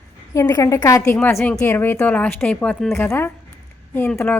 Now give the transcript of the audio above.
ఎందుకంటే కార్తీక మాసం ఇంక 20తో లాస్ట్ అయిపోతుంది కదా. ఇంతలో.